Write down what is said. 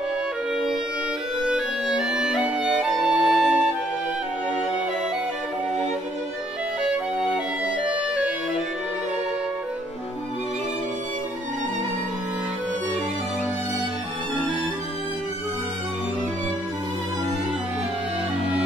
(no speech)